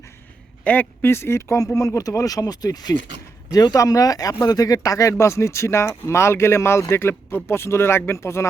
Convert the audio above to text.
এক পিস ইট কম প্রমাণ করতে পারলে সমস্ত ইট ফ্রি। যেহেতু আমরা আপনাদের থেকে টাকা অ্যাডভান্স নিচ্ছি না, মাল গেলে মাল দেখলে পছন্দ হলে রাখবেন, পছন্দ।